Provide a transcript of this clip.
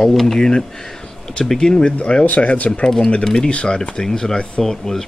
Roland unit. To begin with, I also had some problem with the MIDI side of things that I thought was